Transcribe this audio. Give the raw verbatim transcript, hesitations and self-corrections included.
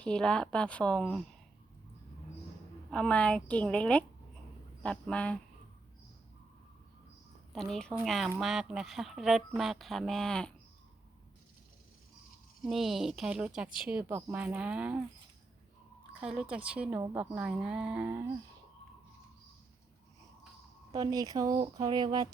ทีละป้าฟง เอามากิ่งเล็กๆ ตัดมา ตอนนี้เขางามมากนะคะเลิศมากค่ะแม่ นี่ใครรู้จักชื่อบอกมานะ ใครรู้จักชื่อหนูบอกหน่อยนะ ต้นนี้เขาเขาเรียกว่า